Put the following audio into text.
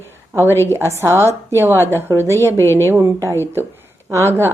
ಅವರಿಗೆ ಅಸಾಧ್ಯವಾದ ಹೃದಯ ಬೇನೆ ಉಂಟಾಯಿತು. ಆಗ.